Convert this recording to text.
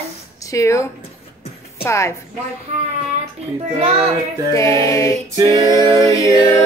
2, 5. Happy birthday to you.